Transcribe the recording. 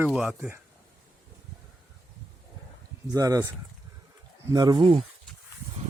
Лати. Зараз нарву.